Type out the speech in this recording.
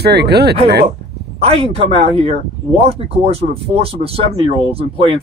Very good, man. Hey, look, I can come out here, walk the course with a foursome of 70-year-olds and play in